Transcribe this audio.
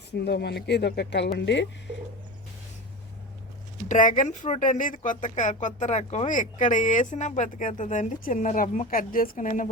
మనకి ఇది ఒక కలండి. డ్రాగన్ ఫ్రూట్ అండి. ఇది కొత్త రకం, ఎక్కడ వేసినా బతికేస్తుందండి. చిన్న రమ్మ కట్ చేసుకుని.